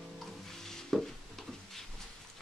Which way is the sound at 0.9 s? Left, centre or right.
Centre.